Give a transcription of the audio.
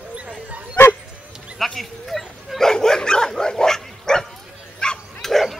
Lucky.